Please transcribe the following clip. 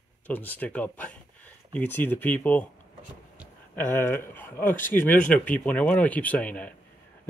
It doesn't stick up. You can see the people. Oh, excuse me, there's no people in there. Why do I keep saying that?